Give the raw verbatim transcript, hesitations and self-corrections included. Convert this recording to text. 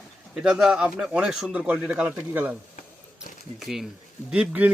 এটা আপনি অনেক সুন্দর কোয়ালিটি। এটা কালারটা কি colour? Green. Deep green.